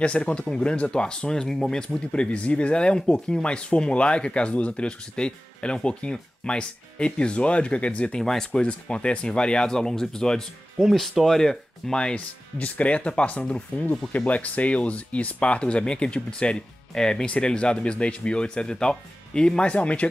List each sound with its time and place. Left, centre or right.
0.0 s speech: centre
10.8 s speech: centre; by 20.1 s left